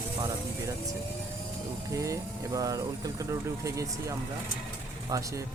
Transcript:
পাড়া দিয়ে বেরাচ্ছে। উঠে এবার ওল্ড ক্যালকাটা রোডে উঠে গেছি আমরা। পাশে।